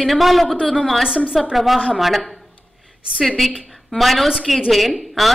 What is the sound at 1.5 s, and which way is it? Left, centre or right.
Speech, centre.